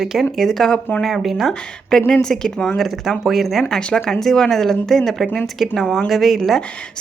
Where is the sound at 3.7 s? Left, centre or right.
Centre.